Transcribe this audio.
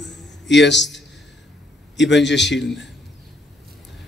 Jest i będzie silny.